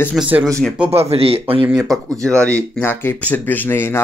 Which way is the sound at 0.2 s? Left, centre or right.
Centre.